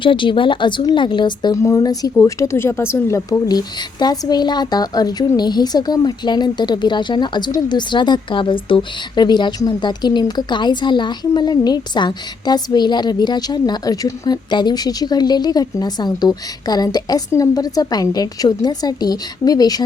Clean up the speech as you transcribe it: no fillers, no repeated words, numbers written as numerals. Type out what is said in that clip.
तुझ्या जीवाला अजून लागलं असतं, म्हणूनच ही गोष्ट तुझ्यापासून लपवली. त्याच वेळेला आता अर्जुनने हे सगळं म्हटल्यानंतर रविराजांना अजून एक दुसरा धक्का बसतो. रविराज म्हणतात की नेमकं काय झालं आहे मला नीट सांग. त्याच वेळेला रविराजांना अर्जुन त्या दिवशीची घडलेली घटना सांगतो, कारण ते एस नंबरचं पॅन्डेंट शोधण्यासाठी मी वेशांतर.